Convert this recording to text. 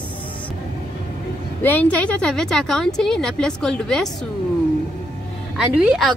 We are in Taita Taveta County in a place called Wesu, and we are